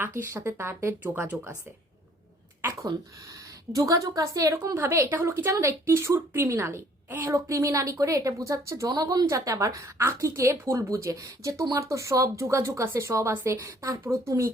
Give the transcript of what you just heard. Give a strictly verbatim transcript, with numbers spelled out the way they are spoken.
আকির সাথে তাদের যোগাযোগ আছে। এখন যোগাযোগ আছে এরকম ভাবে, এটা হলো কি জানো না, টিস্যুর ক্রিমিনালি, এ হলো ক্রিমিনালি করে এটা বোঝাচ্ছে জনগণ যাতে আবার আখিকে ভুল বুঝে যে তোমার তো সব যোগাযোগ আছে, সব আছে, তারপরে তুমি।